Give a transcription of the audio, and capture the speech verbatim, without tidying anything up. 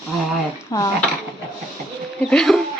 हा, तिकडं.